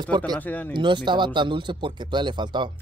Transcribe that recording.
Es porque no estaba tan dulce porque todavía le faltaba.